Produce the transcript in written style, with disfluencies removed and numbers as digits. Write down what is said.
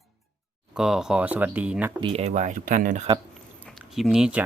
ก็ขอสวัสดีนัก DIY ทุกท่านด้วยนะครับ คลิปนี้จะ